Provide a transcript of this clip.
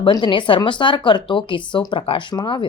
સંબંધને શર્મસાર કરતો કિસ્સો પ્રકાશમાં આવ્યો.